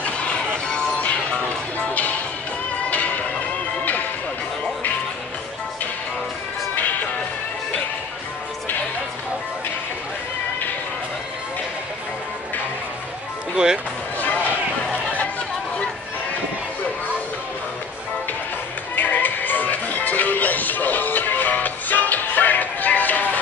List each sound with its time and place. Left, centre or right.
0.0 s music: left
2.9 s music: left
13.6 s music: right
14.2 s a sound: left
18.9 s music: left